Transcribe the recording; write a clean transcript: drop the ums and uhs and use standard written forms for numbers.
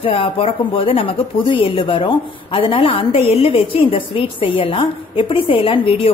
பிறக்கும் போது நமக்கு புது எள்ளு வரும். அதனால அந்த எள்ளு வச்சு இந்த ஸ்வீட் செய்யலாம். எப்படி செய்யலாம்னு வீடியோ.